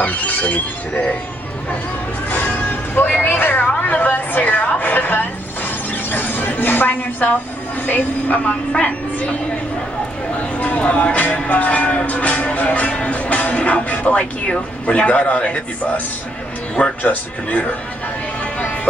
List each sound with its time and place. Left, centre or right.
0.1 s speech: left
2.9 s vehicle: left
3.2 s a sound: left
7.8 s speech: left
17.0 s speech: left
18.4 s music: left